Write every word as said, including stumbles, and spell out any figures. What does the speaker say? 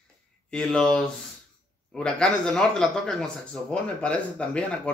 Y los Huracanes del Norte la tocan con saxofón, me parece también.